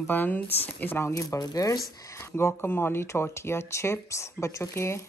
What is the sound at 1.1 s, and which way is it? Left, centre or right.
Speech, left.